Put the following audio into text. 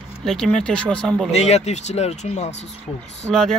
Lekin men teshib olsam bo'ladi. Negativchilar uchun maxsus fokus. Ularni.